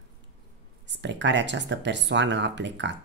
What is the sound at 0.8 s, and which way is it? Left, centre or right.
Speech, right.